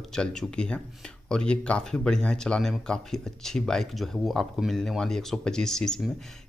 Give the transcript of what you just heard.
चल चुकी है और ये काफ़ी बढ़िया है चलाने में, काफ़ी अच्छी बाइक जो है वो आपको मिलने वाली है 125 सीसी में।